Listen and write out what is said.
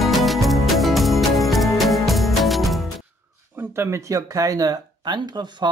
Und damit hier keine andere Farbe